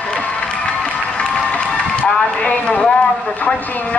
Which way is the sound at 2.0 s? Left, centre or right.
Left.